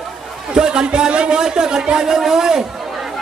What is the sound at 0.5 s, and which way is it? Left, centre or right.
A woman's voice, right.